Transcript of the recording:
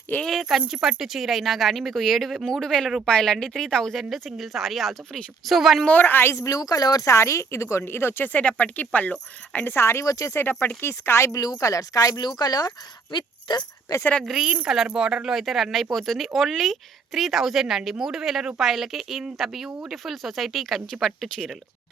ఏ కంచి పట్టు చీర అయినా కానీ మీకు 3000 రూపాయలండి. 3000 single saree also free ship. So one more ice blue colour saree. ఇదిగోండి, ఇది వచ్చేసేటప్పటికి పళ్ళు అండ్ సారీ వచ్చేసేటప్పటికి sky blue colour, sky blue colour with పెసర గ్రీన్ కలర్ బార్డర్లో అయితే రన్ అయిపోతుంది. ఓన్లీ 3000 అండి. 3000 రూపాయలకి ఇంత బ్యూటిఫుల్ సొసైటీ కంచి పట్టు చీరలు.